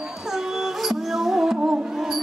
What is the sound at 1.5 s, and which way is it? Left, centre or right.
Music, right.